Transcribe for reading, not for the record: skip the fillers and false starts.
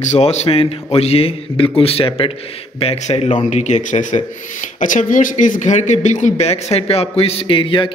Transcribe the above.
Exhaust fan और ये बिल्कुल separate back side laundry की एक्सेस है। अच्छा व्यूअर्स, इस घर के बिल्कुल बैक साइड पे आपको इस एरिया।